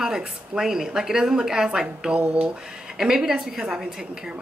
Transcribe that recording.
How to explain it. Like, it doesn't look as like dull, and maybe that's because I've been taking care of my